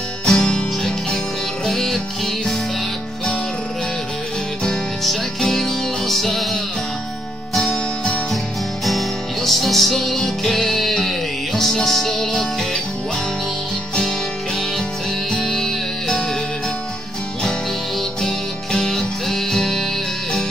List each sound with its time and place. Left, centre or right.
0.2 s music: centre
5.0 s music: centre
7.6 s music: centre
8.8 s music: centre
15.3 s music: centre
18.2 s music: centre